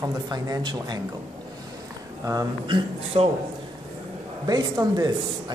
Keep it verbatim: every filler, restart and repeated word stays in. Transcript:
From the financial angle. Um, so, based on this, I